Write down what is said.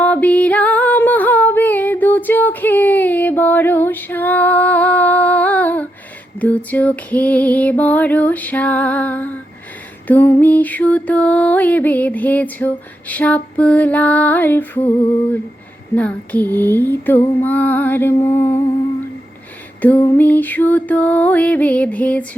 অবিরাম হবে দু চোখে বরষা, দু চোখে বরষা। তুমি সুতোয় বেঁধেছ শাপলার ফুল নাকি তোমার মন? তুমি সুতোয় বেঁধেছ।